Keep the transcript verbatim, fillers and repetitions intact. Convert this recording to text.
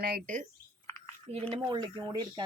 ആയിട്ട് വീടിന്റെ മുകളിലേക്കും കൂടി എടുക്കാൻ.